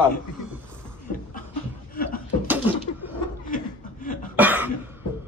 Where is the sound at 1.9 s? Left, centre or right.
Left.